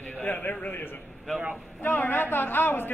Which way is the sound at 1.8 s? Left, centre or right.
Left.